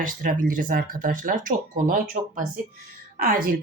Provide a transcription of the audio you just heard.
Araştırabiliriz arkadaşlar. Çok kolay, çok basit. Acil.